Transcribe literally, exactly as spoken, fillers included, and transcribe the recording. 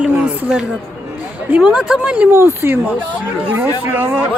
Limon suları da. Limonata mı, limon suyu mu? Limon suyu ama.